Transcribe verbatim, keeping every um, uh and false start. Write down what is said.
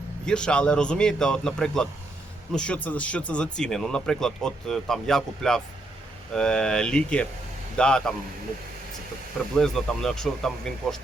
Гірше, але розумієте, от, наприклад, ну що це, що це за ціни? Ну, наприклад, от е, там я купляв е, ліки, да, там, ну, це т- приблизно там, ну, якщо там він коштує.